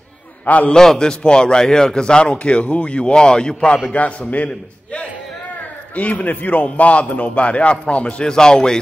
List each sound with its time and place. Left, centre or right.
0.5 s a man's voice: left
0.7 s a man's voice: centre
3.9 s a man's voice: left; by 8.7 s centre